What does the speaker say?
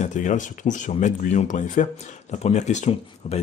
Intégrale se trouve sur maitreguyon.fr. La première question va